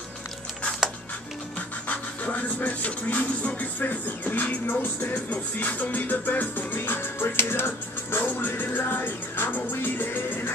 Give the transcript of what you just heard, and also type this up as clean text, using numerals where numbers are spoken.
Buy dispensary, smoke expensive weed, no stems, no seeds, only the best for me. Break it up, roll it and light it. I'm a weed head and